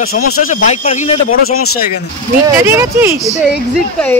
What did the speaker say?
সমস্যা হচ্ছে bike parking একটা বড় সমস্যা এখানে। দিকটা দিয়ে গেছিস? এটা এক্সিটটা।